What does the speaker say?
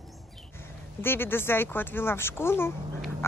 Дэвида Зайку отвела в школу.